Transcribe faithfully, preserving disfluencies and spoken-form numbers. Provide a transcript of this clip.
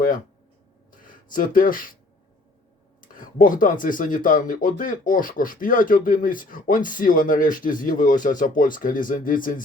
Це теж Богдан цей санітарний один, Ошкош п'ять одиниць, Онсіла нарешті з'явилася ця польська ліцензія.